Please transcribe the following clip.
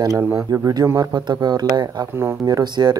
च्यानलमा। यो भिडियो मार्फत तपाईहरुलाई आफ्नो मेरो सेयर।